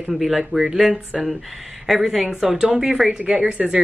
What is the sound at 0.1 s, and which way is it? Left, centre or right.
Speech, centre.